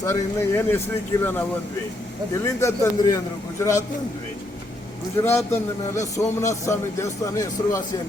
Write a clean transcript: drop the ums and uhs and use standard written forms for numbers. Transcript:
Sir, ಇನ್ನು ಏನು ಹೆಸರಿಕ್ಕಿಲ್ಲ ನಾವು ಅಂದ್ವಿ. ಎಲ್ಲಿಂದ ತಂದ್ರಿ ಅಂದ್ರು, ಗುಜರಾತ್ ಅಂದ್ವಿ. ಗುಜರಾತ್ ಅಂದ ಮೇಲೆ ಸೋಮನಾಥ ಸ್ವಾಮಿ ದೇವಸ್ಥಾನ ಹೆಸರುವಾಸಿ.